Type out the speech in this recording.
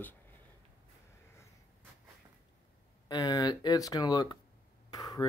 And it's gonna look pretty.